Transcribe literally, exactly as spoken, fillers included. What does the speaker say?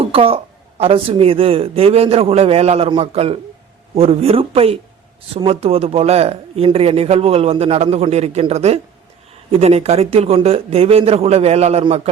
திமுக அரசு மீது தேவேந்திரகுல வேளாளர் மக்கள் ஒரு வெறுப்பை சுமத்துவது போல இன்றைய நிகழ்வுகள் வந்து நடந்து கொண்டிருக்கின்றது. இதனை கருத்தில் கொண்டு தேவேந்திரகுல வேளாளர் மக்கள்.